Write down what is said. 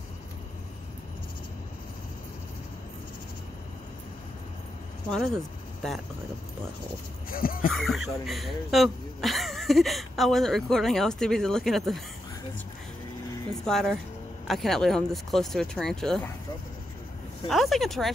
Why does this bat look like a butthole? Oh, I wasn't recording. I was too busy looking at the spider. I cannot believe I'm this close to a tarantula. I was thinking tarantula.